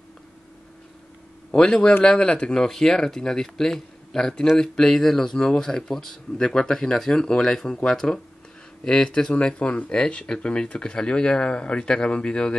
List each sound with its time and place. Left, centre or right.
1.5 s a man's voice: centre